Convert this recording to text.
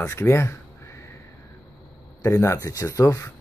Москве 13 часов.